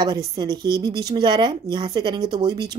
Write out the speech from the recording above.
हिस्से हैं। देखिए ये भी बीच में जा रहा है, यहाँ से करेंगे तो वही बीच।